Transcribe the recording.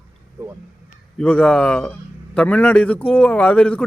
2-1. ಇವಾಗ ತಮಿಳ್ನಾಡು ಇದಕ್ಕೂ ಹಾವೇರಿ ಇದಕ್ಕೂ.